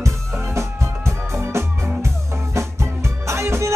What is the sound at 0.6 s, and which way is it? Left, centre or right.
Music, right.